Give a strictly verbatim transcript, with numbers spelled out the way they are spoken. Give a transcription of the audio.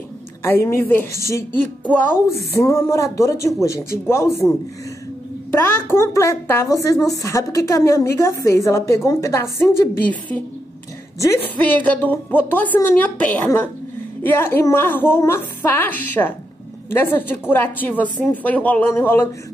Aí me vesti igualzinho uma moradora de rua, gente, igualzinho. Pra completar, vocês não sabem o que que a minha amiga fez. Ela pegou um pedacinho de bife, de fígado, botou assim na minha perna e, a, e amarrou uma faixa dessas de curativo assim, foi enrolando, enrolando.